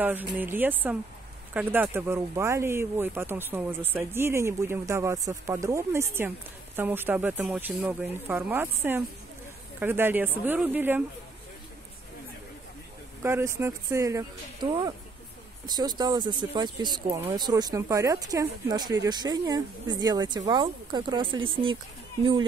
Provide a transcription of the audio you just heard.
Засаженный лесом. Когда-то вырубали его и потом снова засадили. Не будем вдаваться в подробности, потому что об этом очень много информации. Когда лес вырубили в корыстных целях, то все стало засыпать песком. И в срочном порядке нашли решение сделать вал, как раз лесник Мюллер.